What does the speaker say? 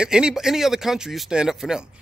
Any other country, you stand up for them.